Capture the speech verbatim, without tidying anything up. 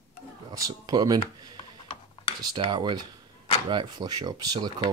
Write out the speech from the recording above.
I'll put them in to start with, right flush up, silicone.